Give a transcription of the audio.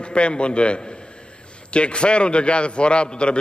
Εκπέμπονται και εκφέρονται κάθε φορά από το